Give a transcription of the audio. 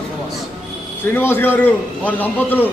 శ్రీనివాస్ గారు వారి దంపతులు.